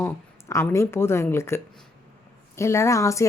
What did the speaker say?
அவனே போதும் எங்களுக்கு. எல்லாரும் ஆசையாக.